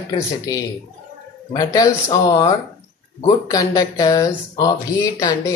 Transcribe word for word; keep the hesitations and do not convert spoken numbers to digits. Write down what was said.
Electricity. Metals are good conductors of heat and.